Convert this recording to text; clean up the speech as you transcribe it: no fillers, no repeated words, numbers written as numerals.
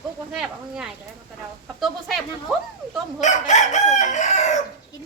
กุ๊กบ่แซ่บเอาง่ายๆก็ได้ผักกระเดากับตัวบ่แซ่บก็คุ้มต้มเพิ่มก็ได้ขม กิน